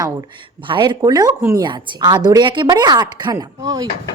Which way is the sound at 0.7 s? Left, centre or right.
Centre.